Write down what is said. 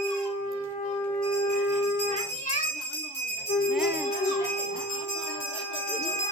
হ্যাঁ।